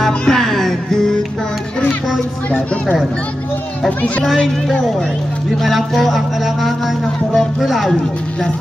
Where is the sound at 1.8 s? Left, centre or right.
Left.